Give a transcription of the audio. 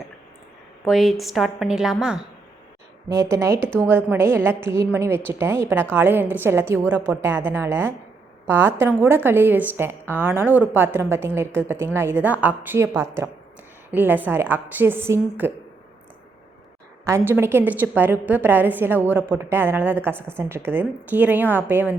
போய் ஸ்டார்ட் பண்ணிடலாமா? நேற்று நைட்டு தூங்குறதுக்கு முன்னாடியே எல்லாம் க்ளீன் பண்ணி வச்சுட்டேன். இப்போ நான் காலையில் எழுந்திரிச்சு எல்லாத்தையும் ஊற போட்டேன். அதனால் பாத்திரம் கூட கழுவி வச்சிட்டேன். ஆனாலும் ஒரு பாத்திரம் பார்த்திங்களா இருக்குது பார்த்தீங்களா? இதுதான் அக்ஷய பாத்திரம். இல்லை சாரி, அக்ஷய சிங்க்கு. 5 மணிக்கு எந்திரிச்சு பருப்பு அப்புறம் அரிசியெல்லாம் ஊற போட்டுட்டேன். அதனால தான் அது கசகசன்னு இருக்குது. கீரையும் அப்போயே வந்து.